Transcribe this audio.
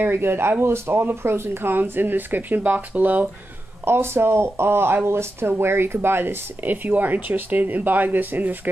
Very good. I will list all the pros and cons in the description box below. Also, I will list to where you could buy this if you are interested in buying this in the description.